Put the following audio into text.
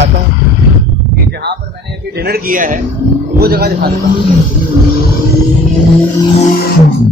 आता हूँ कि जहाँ पर मैंने अभी डिनर किया है वो जगह दिखा देता हूँ।